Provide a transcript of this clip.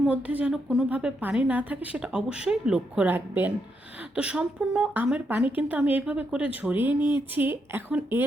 মধ্যে যেন কোনোভাবে পানি না থাকে সেটা অবশ্যই লক্ষ্য রাখবেন। তো সম্পূর্ণ আমের পানি কিন্তু আমি এইভাবে করে ঝরিয়ে নিয়েছি। এখন এর